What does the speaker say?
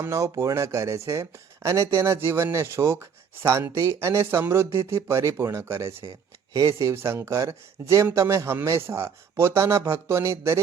પૂર્ણ કરે છે અને તેના જીવનને સુખ, શાંતિ અને સમૃદ્ધિથી પરિપૂર્ણ કરે છે. હે શિવશંકર, જેમ તમે હંમેશા પોતાના ભક્તોની દરેક